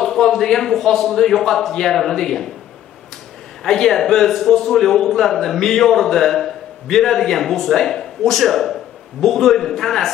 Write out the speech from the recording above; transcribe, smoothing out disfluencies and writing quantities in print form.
Qoldi degan bu hosilni yo'qotdik yarmini degan. Agar biz fosforli o'g'itlarni me'yorida beradigan bo'lsak, o'sha bug'doyni tanasi.